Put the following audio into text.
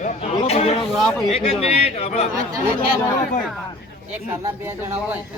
એક જ મિનિટ. એક ઘરના બે જણા હોય.